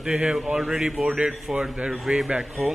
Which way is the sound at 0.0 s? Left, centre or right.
Centre.